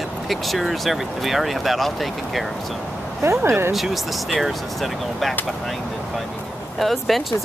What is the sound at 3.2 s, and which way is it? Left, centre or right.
Speech, right.